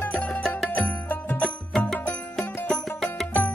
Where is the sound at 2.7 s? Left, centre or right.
Centre.